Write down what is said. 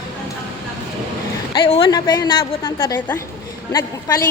Ay, uwan na pa yung naabutan ta dita. Nagpaling.